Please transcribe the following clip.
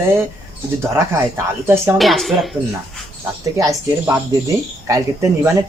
যদি ধরা খায় তাহলে তো আজকে আমাকে আসতে রাখতেন না। তার থেকে আজকে বাদ দিয়ে দিই, কালকে তো নিবানে।